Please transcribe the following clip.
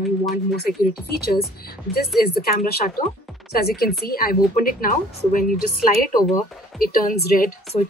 You want more security features. This is the camera shutter. So as you can see, I've opened it now. So when you just slide it over, it turns red. So it